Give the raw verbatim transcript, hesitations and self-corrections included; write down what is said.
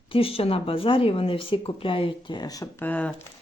Ті, що на базарі, вони всі купляють, е, щоб е,